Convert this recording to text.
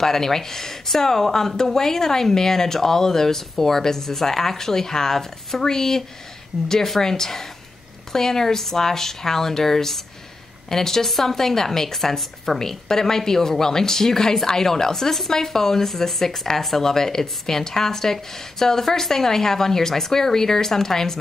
But anyway, so the way that I manage all of those four businesses, I actually have three different planners slash calendars, and it's just something that makes sense for me, but it might be overwhelming to you guys. I don't know. So this is my phone. This is a 6S. I love it. It's fantastic. So the first thing that I have on here is my Square Reader. Sometimes